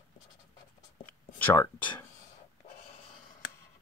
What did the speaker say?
Chart.